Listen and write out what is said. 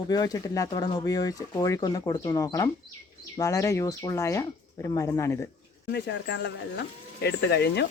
ഉപയോഗിച്ചിട്ടില്ലാത്തവരൊന്ന് ഉപയോഗിച്ച് കോഴിക്കൊന്ന് കൊടുത്തു നോക്കണം. വളരെ യൂസ്ഫുള്ളായ ഒരു മരുന്നാണിത്. ഇന്ന് ചേർക്കാനുള്ള വെള്ളം എടുത്തു കഴിഞ്ഞു.